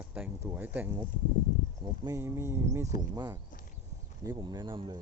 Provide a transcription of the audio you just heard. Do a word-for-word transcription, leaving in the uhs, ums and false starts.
แต่งสวยแต่งงบ งบไม่ไม่ไม่สูงมาก นี่ผมแนะนำเลย